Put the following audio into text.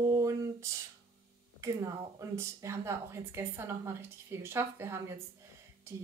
Und genau, und wir haben da auch jetzt gestern nochmal richtig viel geschafft. Wir haben jetzt die